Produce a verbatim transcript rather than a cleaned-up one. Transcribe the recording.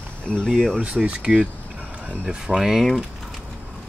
And rear also is good, and the frame.